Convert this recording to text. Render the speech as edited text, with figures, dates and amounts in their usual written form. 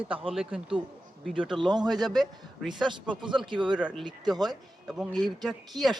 তাহলে কিন্তু ভিডিওটা লং হয়ে যাবে। রিসার্চ প্রপোজাল কীভাবে লিখতে হয় এবং এইটা কি।